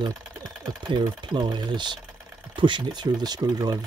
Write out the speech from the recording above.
A pair of pliers, pushing it through the screwdriver.